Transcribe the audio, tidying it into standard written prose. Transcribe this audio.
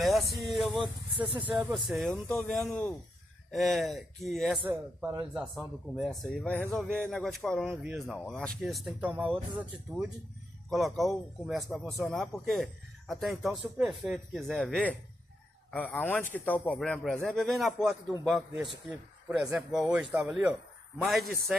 E eu vou ser sincero pra você, eu não tô vendo que essa paralisação do comércio aí vai resolver negócio de coronavírus, não. Eu acho que eles têm que tomar outras atitudes, colocar o comércio para funcionar, porque até então, se o prefeito quiser ver aonde que está o problema, por exemplo, ele vem na porta de um banco desse aqui, por exemplo, igual hoje estava ali, ó, mais de 100.